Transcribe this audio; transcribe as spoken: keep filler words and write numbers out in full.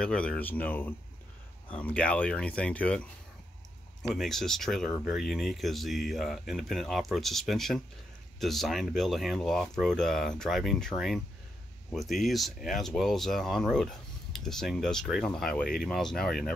There's no um, galley or anything to it. What makes this trailer very unique is the uh, independent off-road suspension, designed to be able to handle off-road uh, driving terrain with ease, as well as uh, on-road. This thing does great on the highway, eighty miles an hour. You never